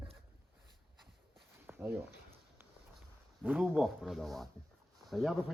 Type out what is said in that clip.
Та йо. Буду вбок продавати. Та я би.